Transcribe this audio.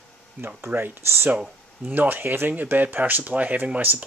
Not great. So, not having a bad power supply, having my